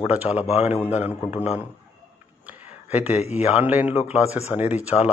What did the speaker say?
కూడా చాలా బాగానే ఉందని అనుకుంటున్నాను. అయితే ఈ ఆన్లైన్లో క్లాసెస్ అనేది చాలా.